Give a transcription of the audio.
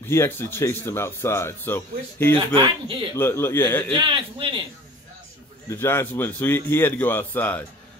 He actually chased him outside. So he has been. Look, yeah. The Giants winning. The Giants winning. So he had to go outside.